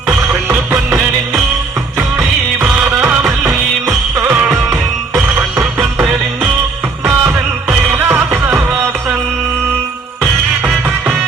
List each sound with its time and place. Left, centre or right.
2.0 s music: right
3.2 s music: right
7.0 s music: right
10.2 s music: centre